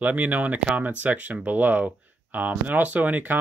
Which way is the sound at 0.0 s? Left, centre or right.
Right.